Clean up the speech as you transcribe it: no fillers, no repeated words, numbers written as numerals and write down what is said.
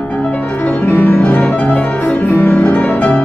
(no speech)